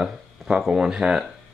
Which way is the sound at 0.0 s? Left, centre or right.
Centre.